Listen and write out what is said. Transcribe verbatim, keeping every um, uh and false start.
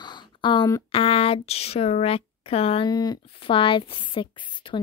Um, add Shuriken five six twenty.